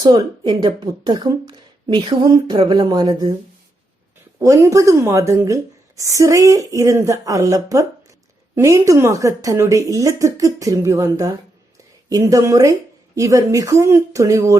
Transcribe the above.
Soul என்ற புத்தகம் மிகவும் பிரபலமானது. 9 மாதங்கள் சிறையில் இருந்த அருளப்பர் மீண்டுமாக தன்னுடைய இல்லத்திற்கு திரும்பி வந்தார். இந்த முறை இவர் மிகவும் துணிவோடு.